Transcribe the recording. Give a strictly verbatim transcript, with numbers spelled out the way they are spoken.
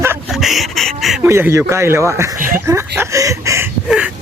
ไม่อยากอยู่ใกล้แล้วอะ